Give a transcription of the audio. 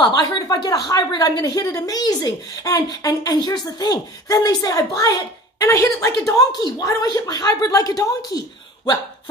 I heard if I get a hybrid, I'm going to hit it amazing. And here's the thing. Then they say I buy it and I hit it like a donkey. Why do I hit my hybrid like a donkey? Well,